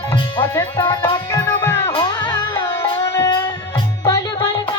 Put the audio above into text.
অচেতন কেন বা হলে? বল বল।